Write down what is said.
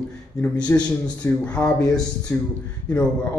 you know, musicians to hobbyists to, you know,